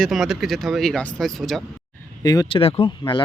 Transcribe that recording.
তোমাদেরকে যেতে হবে এই রাস্তায় সোজা। এই হচ্ছে দেখো মেলার।